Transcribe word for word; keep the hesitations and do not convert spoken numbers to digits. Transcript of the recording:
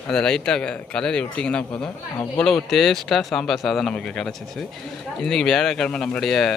அதை லைட்டாக கலரி விட்டிங்கன்னா போதும், அவ்வளோ டேஸ்ட்டாக சாம்பார் சாதம் நமக்கு கிடச்சிச்சு. இன்றைக்கி வியாழக்கிழமை நம்மளுடைய.